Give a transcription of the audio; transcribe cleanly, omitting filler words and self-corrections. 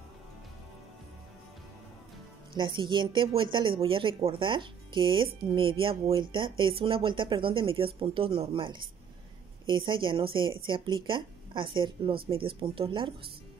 La siguiente vuelta les voy a recordar que es media vuelta, es una vuelta, perdón, de medios puntos normales. Esa ya no se aplica a hacer los medios puntos largos.